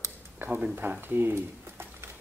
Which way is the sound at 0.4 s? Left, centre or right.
Right.